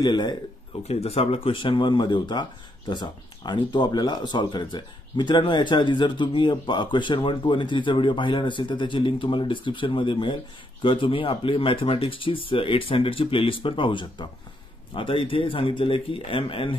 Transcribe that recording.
दिलेला आहे. ओके, जसा आपला क्वेश्चन 1 मध्ये होता तसा, आणि तो आपल्याला सॉल्व्ह करायचा आहे. मित्रांनो, याच्या आधी जर तुम्ही क्वेश्चन 1, 2 आणि 3चा व्हिडिओ पाहिला नसेल तर त्याची लिंक तुम्हाला डिस्क्रिप्शनमध्ये मिळेल किंवा तुम्ही आपली मॅथमॅटिक्सची 8 स्टँडर्डची प्लेलिस्ट पण पाहू शकता. आता इथे सांगितलेलं आहे की MN.